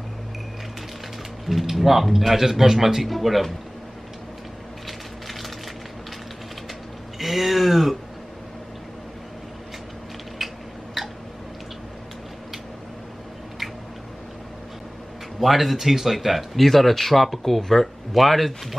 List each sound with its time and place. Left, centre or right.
1.4 s speech: centre
7.2 s speech: centre
10.4 s a sound: centre
15.4 s speech: centre